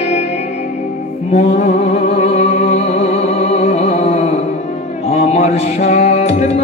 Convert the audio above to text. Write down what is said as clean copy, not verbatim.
মা আমার সাথ।